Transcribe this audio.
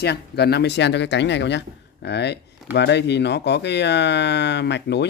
Gần 50 cm cho cái cánh này các bác nhá. Đấy. Và đây thì nó có cái mạch nối.